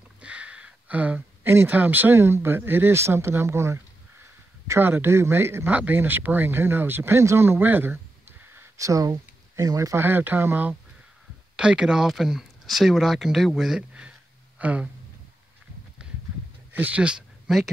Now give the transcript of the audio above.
anytime soon, but it is something I'm going to try to do. It might be in the spring, who knows? Depends on the weather. So anyway, if I have time, I'll take it off and see what I can do with it. It's just making